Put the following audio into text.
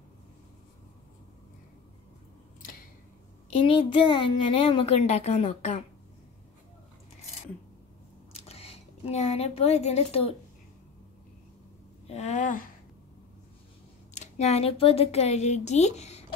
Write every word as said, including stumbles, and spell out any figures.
ഇനി ഇത് എങ്ങനെ നമുക്ക് ഉണ്ടാക്കാൻ നോക്കാം. ഞാനിപ്പോൾ ഇതിന്റെ തൊ ഞാനിപ്പോൾ ഇത് കഴുകി.